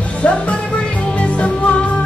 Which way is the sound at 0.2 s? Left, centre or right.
Left.